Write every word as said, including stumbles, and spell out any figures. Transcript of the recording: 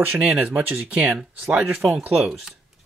Portion in as much as you can. Slide your phone closed.